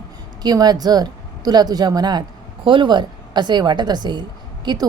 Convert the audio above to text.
किंवा जर तुला तुझ्या मनात खोलवर असे वाटत असेल की तू.